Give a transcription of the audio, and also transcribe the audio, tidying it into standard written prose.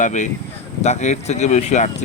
যাবে, তাকে এর থেকে বেশি আর্থিক।